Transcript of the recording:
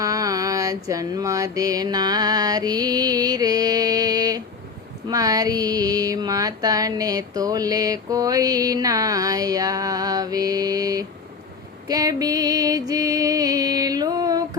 જન્મ દેનારી રે, મારી માતાને તોલે કોઈ ના આવે. કે બીજી.